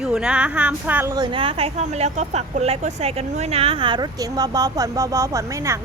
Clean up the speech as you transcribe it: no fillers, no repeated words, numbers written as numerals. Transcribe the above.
อยู่นะคะห้ามพลาดเลยนะคะใครเข้ามาแล้วก็ฝากกดไลค์กดแชร์กันด้วยนะ หารถเก๋งเบาๆผ่อนเบาๆผ่อนไม่หนัก